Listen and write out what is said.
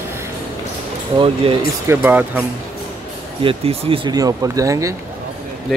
और ये इसके बाद हम ये तीसरी सीढ़ियाँ ऊपर जाएंगे।